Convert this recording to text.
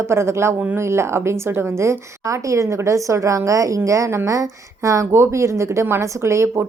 கவலைப்படுறதுக்கெல்லாம் ஒன்றும் இல்லை அப்படின்னு சொல்லிட்டு வந்து பாட்டி இருந்துக்கிட்டு சொல்கிறாங்க. இங்கே நம்ம கோபி இருந்துக்கிட்டு மனசுக்குள்ளேயே போட்டு.